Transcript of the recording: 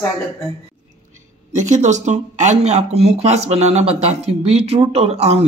स्वागत है। देखिए दोस्तों, आज मैं आपको मुखवास बनाना बताती हूँ, बीट रूट और आंवले।